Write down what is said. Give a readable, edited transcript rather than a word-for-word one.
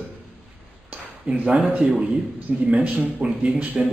In seiner Theorie sind die Menschen und Gegenstände.